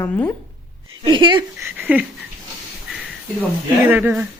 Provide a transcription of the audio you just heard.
ఇదట.